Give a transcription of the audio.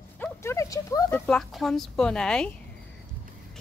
Oh, don't it jump over? The black one's Bunny.